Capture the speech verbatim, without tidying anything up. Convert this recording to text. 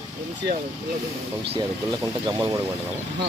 వంశీ యాదవ్, గుల్లకుంట, జమ్మలమడుగు మండలం.